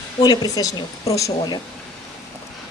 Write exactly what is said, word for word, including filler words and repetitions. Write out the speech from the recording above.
Оля Присяжнюк. Прошу, Оля.